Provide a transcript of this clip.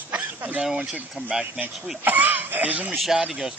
And then I want you to come back next week. Gives him a shot. He goes,